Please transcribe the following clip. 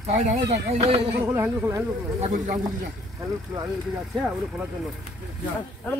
Handle খোলো, handle খোলো, handle খোলো, হ্যান্ডেল খোলো, আমি যাচ্ছি, হ্যাঁ, ওগুলো খোলার জন্য।